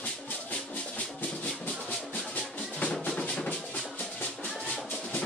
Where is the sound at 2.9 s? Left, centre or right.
Left.